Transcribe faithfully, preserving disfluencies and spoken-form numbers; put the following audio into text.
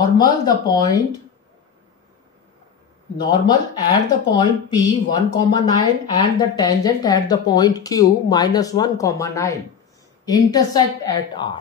Normal the point normal at the point P one comma nine and the tangent at the point Q minus one comma nine intersect at R.